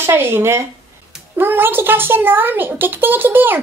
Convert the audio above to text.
Aí, né? Mamãe, que caixa enorme! O que que tem aqui dentro?